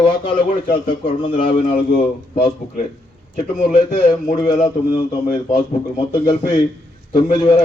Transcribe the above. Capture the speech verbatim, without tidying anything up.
వాకాలో కూడా చాలా తక్కువ, రెండు వందల యాభై నాలుగు పాస్బుక్లే. చిట్టమూరులో అయితే మూడు వేల తొమ్మిది వందల తొంభై ఐదు పాస్బుక్లు, మొత్తం కలిపి తొమ్మిది వేల.